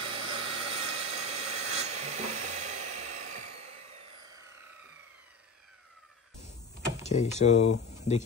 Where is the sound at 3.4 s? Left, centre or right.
Right.